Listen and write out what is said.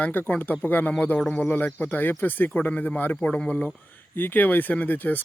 Bank account తప్పుగా నమోదు అవడం వల్ల, లేకపోతే IFSC code అనేది మారిపోవడం వల్ల ఈకేవైసీ అనేది.